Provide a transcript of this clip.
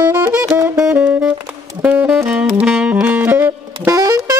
(no speech)